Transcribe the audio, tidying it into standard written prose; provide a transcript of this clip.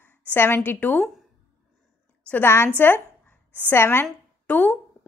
72. So the answer 7 2.